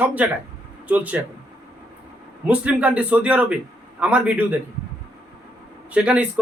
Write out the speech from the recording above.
সব জায়গায় চলছে এখন। মুসলিম কান্ট্রি সৌদি আরবে আমার ভিডিও দেখে, সেখানে।